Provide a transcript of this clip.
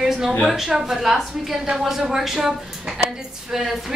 There is no workshop, but last weekend there was a workshop, and it's 3.